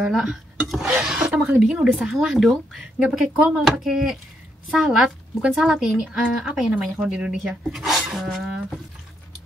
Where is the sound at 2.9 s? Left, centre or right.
Centre.